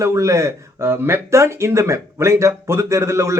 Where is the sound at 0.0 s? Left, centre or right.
Right.